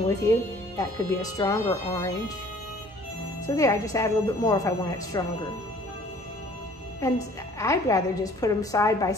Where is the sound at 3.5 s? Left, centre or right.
Centre.